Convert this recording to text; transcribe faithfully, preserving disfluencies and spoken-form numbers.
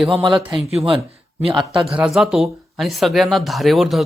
तेव्हा मला thank you म्हण. मी आत्ता घरात जातो आणि सगळ्यांना धारेवर धरतो.